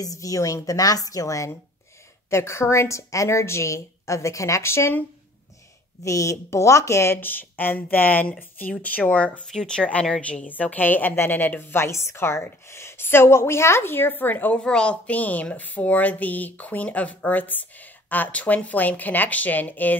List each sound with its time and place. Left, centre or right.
0.0 s a woman's voice: left
2.2 s a woman's voice: left
6.0 s a woman's voice: left
7.2 s a woman's voice: left
14.6 s a woman's voice: centre